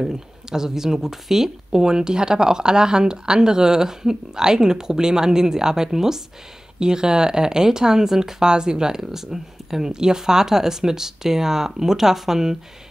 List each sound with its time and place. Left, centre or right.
0.0 s speech: centre
1.7 s speech: right
8.4 s speech: right
9.0 s speech: centre